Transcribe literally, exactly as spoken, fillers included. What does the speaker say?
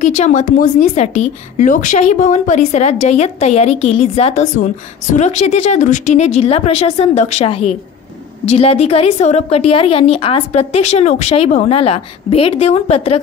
निवडणुकीच्या मतमोजणीसाठी लोकशाही भवन परिसरात जय्यत तयारी केली जात असून सुरक्षतेच्या दृष्टीने जिल्हा प्रशासन दक्ष आहे. जिल्हाधिकारी सौरभ कटियार यांनी आज प्रत्यक्ष लोकशाही भवनाला भेट देऊन पत्रकार.